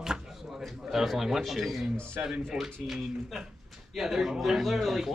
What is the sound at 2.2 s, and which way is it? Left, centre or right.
Speech, centre.